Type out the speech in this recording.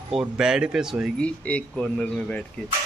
और बेड पे सोएगी एक कॉर्नर में बैठ के।